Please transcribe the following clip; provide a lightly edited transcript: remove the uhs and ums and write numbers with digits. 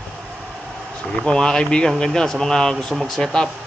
Sige po mga kaibigan, hanggang dyan sa mga gusto mag-set up.